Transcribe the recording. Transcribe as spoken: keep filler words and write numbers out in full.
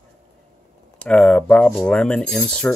Uh, Bob Lemon insert.